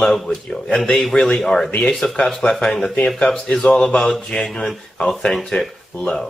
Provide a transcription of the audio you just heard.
Love with you. And they really are. The Ace of Cups clarifying the Three of Cups is all about genuine, authentic love.